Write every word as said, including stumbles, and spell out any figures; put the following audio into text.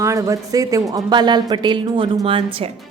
વધશે તેવું અંબાલાલ પટેલનું અનુમાન છે.